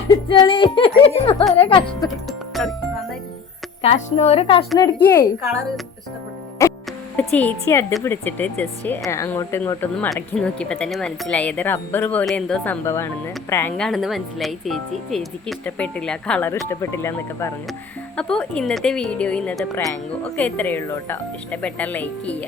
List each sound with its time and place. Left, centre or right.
0.3 s music: left
2.5 s speech: centre
3.8 s music: left
4.8 s speech: centre
6.6 s speech: centre